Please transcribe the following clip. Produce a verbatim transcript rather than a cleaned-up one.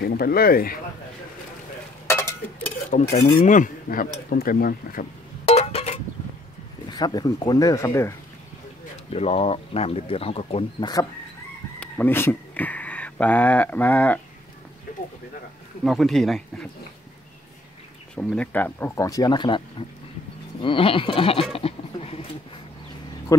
เทลงไปเลย ต้มไก่เมืองเมืองนะครับต้มไก่เมืองนะครับ นะครับอย่าเพิ่งกวนเด้อครับเด้อ เดี๋ยวรอน้ำเดือดๆห้องก็กวนนะครับ วันนี้ มามา นอกพื้นที่หน่อยนะครับ ชมบรรยากาศโอ้กองเชียร์นะขนาด คน